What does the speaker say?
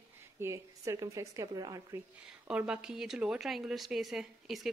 ये circumflex scapular artery. और बाकी ये जो lower triangular space है इसके।